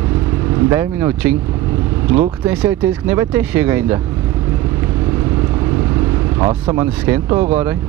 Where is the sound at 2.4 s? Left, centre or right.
Centre.